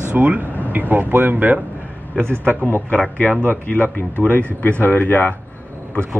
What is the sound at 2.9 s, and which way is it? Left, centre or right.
Speech, left.